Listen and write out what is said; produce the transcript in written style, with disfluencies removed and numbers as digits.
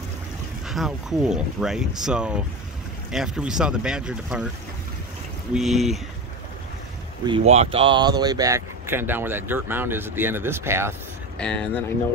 How cool, right? So after we saw the badger depart, we walked all the way back, kind of down where that dirt mound is at the end of this path, and then I noticed.